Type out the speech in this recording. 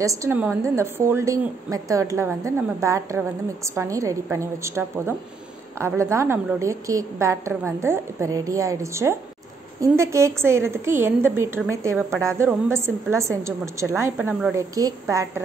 Just நம்ம வந்து இந்த ஃபோல்டிங் மெத்தடில் வந்து நம்ம பேட்டரை வந்து மிக்ஸ் பண்ணி ரெடி பண்ணி வச்சுட்டா போதும். அவ்வளோதான், நம்மளுடைய கேக் பேட்டர் வந்து இப்போ ரெடி ஆயிடுச்சு. இந்த கேக் செய்கிறதுக்கு எந்த பீட்டருமே தேவைப்படாது, ரொம்ப சிம்பிளாக செஞ்சு முடிச்சிடலாம். இப்போ நம்மளுடைய கேக் பேட்டரை